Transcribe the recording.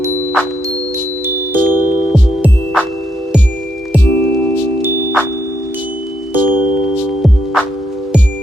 (no speech)